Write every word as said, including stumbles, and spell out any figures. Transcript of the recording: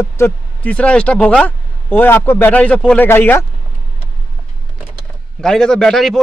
तो तीसरा स्टेप होगा वो है आपको बैटरी जो पोल है गाड़ी का, गाड़ी का जो बैटरी पोल।